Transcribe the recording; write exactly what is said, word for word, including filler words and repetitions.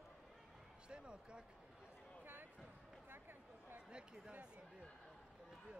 Šta ima od kakve? Kaknu, kakan po kaknu. Neki dan sam bio, kad, kad je bio.